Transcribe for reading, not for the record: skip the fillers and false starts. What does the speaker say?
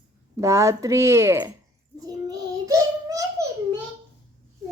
Dhaatri. Jinni Jinni Jinni.